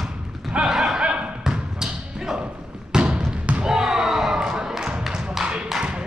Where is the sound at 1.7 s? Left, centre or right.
Centre.